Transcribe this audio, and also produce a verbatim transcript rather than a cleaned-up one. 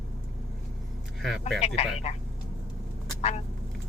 ห้าแปดที่ป้า มันจังไดนะมัน